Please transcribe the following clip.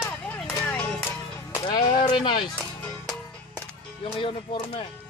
Very nice. Very nice. Yung uniforme.